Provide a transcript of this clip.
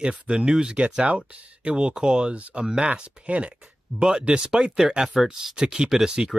If the news gets out, it will cause a mass panic. But despite their efforts to keep it a secret,